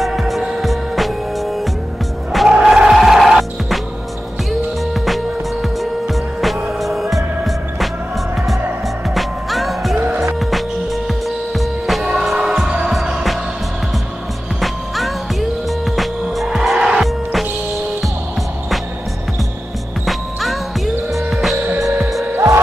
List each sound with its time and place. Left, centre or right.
0.0 s music: centre
5.0 s music: centre
9.1 s music: centre
11.1 s music: centre
14.6 s music: centre
17.0 s music: centre
20.1 s music: centre